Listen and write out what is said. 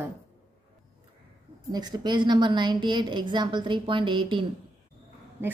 Next page number 98, example 3.18.